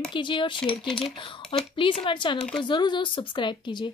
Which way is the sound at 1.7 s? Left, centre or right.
Left.